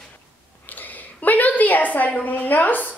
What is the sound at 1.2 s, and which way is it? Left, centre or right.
A woman's voice, left.